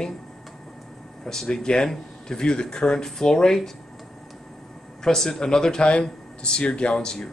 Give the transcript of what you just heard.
Press it again to view the current flow rate. Press it another time to see your gallons used.